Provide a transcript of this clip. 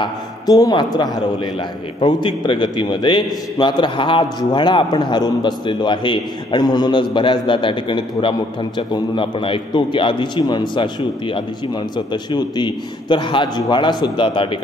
तो मात्र हरवलेला आहे. भौतिक प्रगतीमध्ये मात्र हा जिव्हाळा आपण हरवून बसलेलो आहे. आणि म्हणूनच बऱ्याचदा त्या ठिकाणी थोरा मोठ्यांच्या तोंडून आपण ऐकतो की आधीची माणसं अशी होती, आधीची माणसं तशी होती. तर हा जिव्हाळासुद्धा त्या ठिकाणी.